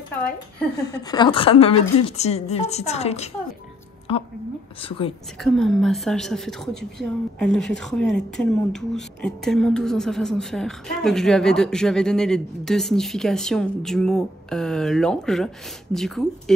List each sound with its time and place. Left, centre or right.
0.8 s a woman's voice: centre
5.4 s a woman's voice: centre